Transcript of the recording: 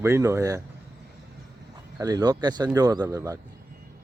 બન્યો છે. ખાલી લોકેશન જોવો તમે બાકી.